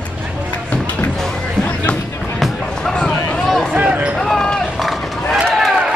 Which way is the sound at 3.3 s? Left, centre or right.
Centre.